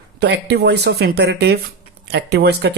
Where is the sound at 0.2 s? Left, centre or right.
Right.